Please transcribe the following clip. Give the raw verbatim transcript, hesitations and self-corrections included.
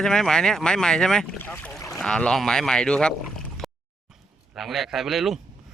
ใช่ไหมหมายเนี้ยหมายใหม่ใช่ไหม ครับผม อ่าลองหมายใหม่ดูครับ หลังแรกใส่ไปเลยลุง